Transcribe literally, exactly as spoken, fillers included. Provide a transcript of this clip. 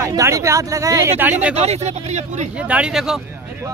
दाढ़ी पे हाथ लगाया, ये दाढ़ी देखो, इसने पकड़ी है पूरी, ये दाढ़ी देखो।